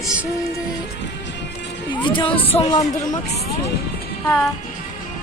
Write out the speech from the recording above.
Şimdi videonu sonlandırmak istiyorum. Ha.